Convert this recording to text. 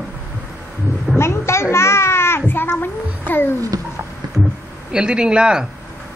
Mental maths, mental. எழுதிட்டீங்களா?